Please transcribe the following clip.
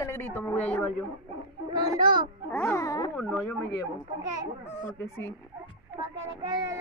Negrito me voy a llevar yo. No, no. No, uno yo me llevo. ¿Por qué? Porque sí. Porque le queda.